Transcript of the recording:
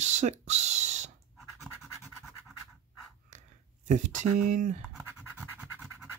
6, 15.